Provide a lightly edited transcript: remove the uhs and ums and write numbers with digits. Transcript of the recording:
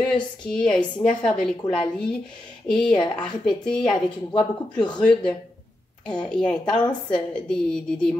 Brusque et il s'est mis à faire de l'écholalie et à répéter avec une voix beaucoup plus rude et intense des